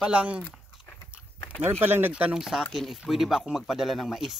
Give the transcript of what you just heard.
Meron palang nagtanong sa akin if pwede ba ako magpadala ng mais.